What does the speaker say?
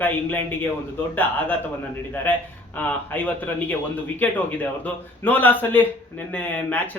ಇಂಗ್ಲೆಂಡಿಗೆ ಒಂದು ದೊಡ್ಡ ಆಘಾತವನ್ನು ನೀಡಿದ್ದಾರೆ. 50 ರನ್ನಿಗೆ ಒಂದು ವಿಕೆಟ್ ಹೋಗಿದೆ ಅವ್ರದ್ದು. ನೋ ಲಾಸ್ ಅಲ್ಲಿ ನಿನ್ನೆ ಮ್ಯಾಚ್.